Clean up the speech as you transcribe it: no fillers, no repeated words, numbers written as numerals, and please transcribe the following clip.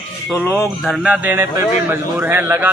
तो लोग धरना देने पर भी मजबूर हैं। लगा।